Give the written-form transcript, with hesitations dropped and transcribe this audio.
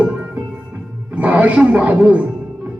മാഷും ബാബുവും.